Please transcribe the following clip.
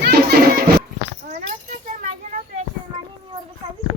नमस्कार सर, माझे नाव प्रिया माने. मी वर्ग सहावी.